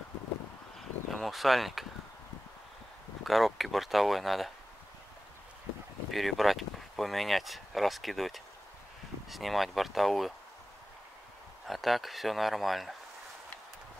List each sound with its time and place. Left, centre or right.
0.7 s a sound: centre
3.3 s speech: centre
6.1 s speech: centre
11.6 s speech: centre